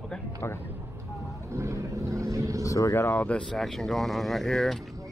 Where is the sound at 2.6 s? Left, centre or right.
Left.